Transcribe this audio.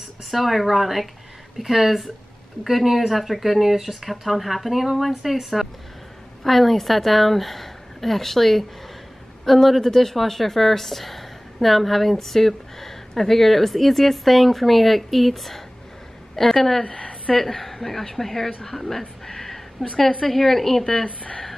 So ironic because good news after good news just kept on happening on Wednesday. So finally sat down. I actually unloaded the dishwasher first. Now I'm having soup. I figured it was the easiest thing for me to eat. And I'm gonna sit, oh my gosh, my hair is a hot mess. I'm just gonna sit here and eat this.